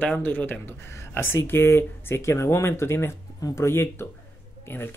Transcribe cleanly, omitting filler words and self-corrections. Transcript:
Y roteando. Así que si es que en algún momento tienes un proyecto en el que